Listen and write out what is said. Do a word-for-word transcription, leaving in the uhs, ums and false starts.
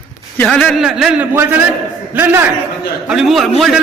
কি? হ্যাঁ, নেন নেন, মোবাইলটা নেন, নেন না আপনি মোবাইলটা।